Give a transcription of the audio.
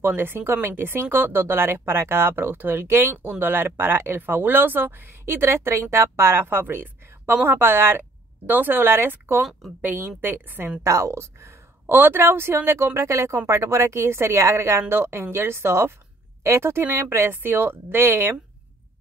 De 5 en 25, $2 para cada producto del Gain, $1 para el Fabuloso y $3.30 para Febreze. Vamos a pagar $12 con 20 centavos. Otra opción de compra que les comparto por aquí sería agregando Angel Soft. Estos tienen el precio de